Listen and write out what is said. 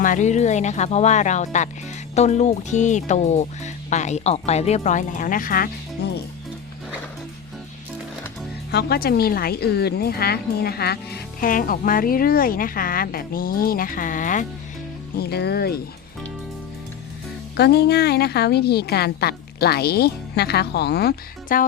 มาเรื่อยๆนะคะ เพราะว่าเราตัดต้นลูกที่โตไปออกไปเรียบร้อยแล้วนะคะ นี่ เขาก็จะมีไหลอื่นนะคะนี่นะคะ แทงออกมาเรื่อยๆนะคะ แบบนี้นะคะ นี่เลย ก็ง่ายๆนะคะ วิธีการตัดไหลนะคะของเจ้า